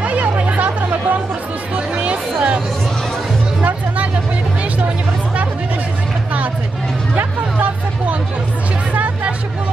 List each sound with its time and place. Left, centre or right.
0.0 s a sound: right
0.3 s chatter: right
2.0 s music: right
3.6 s music: right
8.9 s hubbub: right